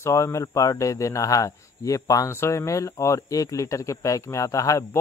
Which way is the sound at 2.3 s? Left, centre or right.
Left.